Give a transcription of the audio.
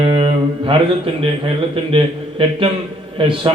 ഭാരതത്തിന്റെ, കേരളത്തിന്റെ ഏറ്റവും.